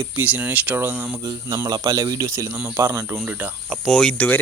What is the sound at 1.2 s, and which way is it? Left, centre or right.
Speech, right.